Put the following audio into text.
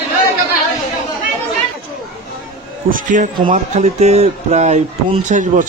কুষ্টিয়া কুমারখালীতে প্রায় 50 বছর।